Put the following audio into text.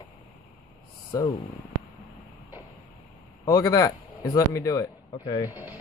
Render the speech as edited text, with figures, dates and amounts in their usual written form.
So. Oh, look at that! It's letting me do it. Okay.